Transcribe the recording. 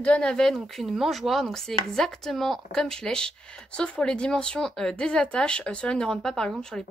Don avait donc une mangeoire, donc c'est exactement comme Schleich, sauf pour les dimensions des attaches, cela ne rentre pas par exemple sur les